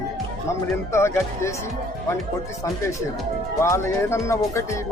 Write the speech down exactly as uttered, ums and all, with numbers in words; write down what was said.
మమ్మల్ని ఎంత గట్టి చేసి వాడిని కొట్టి చంపేసారు. వాళ్ళు ఏదన్నా ఒకటి.